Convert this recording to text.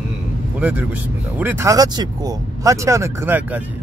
보내드리고 싶습니다. 우리 다 같이 입고 파티하는 그날까지.